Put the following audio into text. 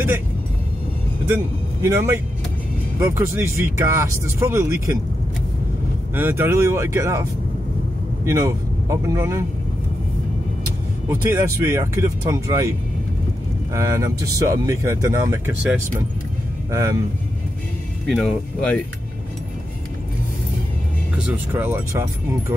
Did it? It didn't, you know, I might, but of course it needs regassed, it's probably leaking. Do I really want to get that, you know, up and running? We'll take this way. I could have turned right, and I'm just sort of making a dynamic assessment, you know, like, because there was quite a lot of traffic.